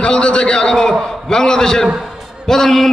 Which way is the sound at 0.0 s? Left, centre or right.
Left.